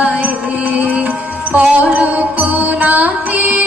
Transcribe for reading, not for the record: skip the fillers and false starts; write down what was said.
পলক নাহি।